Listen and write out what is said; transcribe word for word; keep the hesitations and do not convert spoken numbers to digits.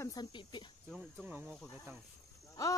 San san pi pi. Chung chung lang ngo ko betang.